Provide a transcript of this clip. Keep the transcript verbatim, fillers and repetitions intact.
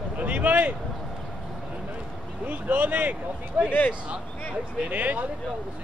Ali bhai, who's bowling? Dinesh. Dinesh.